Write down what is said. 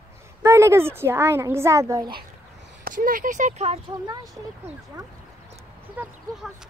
Böyle gözüküyor. Aynen, güzel böyle. Şimdi arkadaşlar kartondan şey koyacağım. Şurada bu.